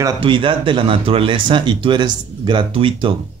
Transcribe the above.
Gratuidad de la naturaleza y tú eres gratuito.